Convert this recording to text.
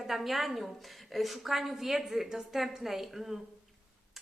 Uświadamianiu, szukaniu wiedzy dostępnej.